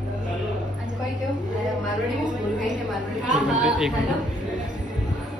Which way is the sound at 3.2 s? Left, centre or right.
Right.